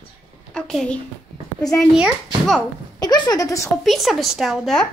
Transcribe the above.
Oké, we zijn hier. Wow, ik wist nooit dat de school pizza bestelde.